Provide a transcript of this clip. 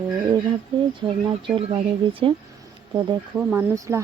এভাবে ঝর্ণার জল বাড়ে গেছে। তো দেখো মানুষলা।